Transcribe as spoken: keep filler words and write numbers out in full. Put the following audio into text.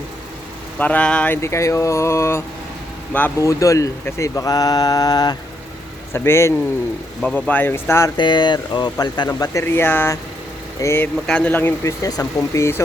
Para hindi kayo mabudol kasi baka sabihin bababa yung starter o palitan ng baterya. Eh magkano lang yung fuse niya? sampung piso.